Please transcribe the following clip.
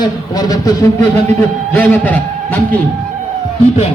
তোমার ভক্ত সুখ দিয়ে শান্তি দিয়ে। জয় মাতারা। নাম কি? টিটন।